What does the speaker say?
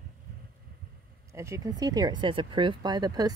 As you can see there, it says approved by the Post.